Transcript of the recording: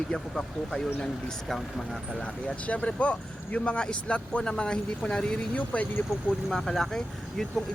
Bigyan ko pa po kayo ng discount, mga kalaki. At syempre po, yung mga slot po na mga hindi po nare-renew, pwede nyo pong kunin, mga kalaki. Yun pong